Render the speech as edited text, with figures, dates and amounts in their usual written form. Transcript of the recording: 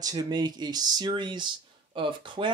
To make a series of